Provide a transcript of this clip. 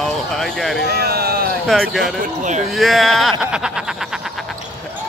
I got it. I got it. Yeah.